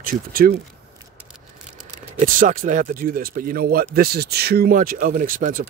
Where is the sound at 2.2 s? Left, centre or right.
Right.